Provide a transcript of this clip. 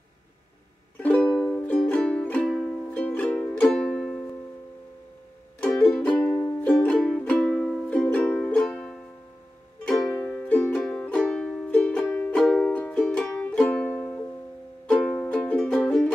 (no speech)